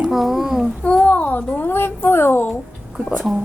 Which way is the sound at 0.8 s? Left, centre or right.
Left.